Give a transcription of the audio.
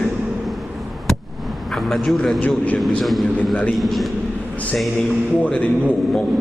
A maggior ragione c'è bisogno della legge, sei nel cuore dell'uomo.